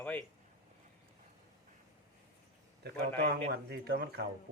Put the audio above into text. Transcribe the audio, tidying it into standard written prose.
ไว้ แต่เก่าต่องวดที่ตัวมันเข้า